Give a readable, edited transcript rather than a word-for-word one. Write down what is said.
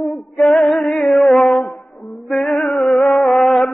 واصبر.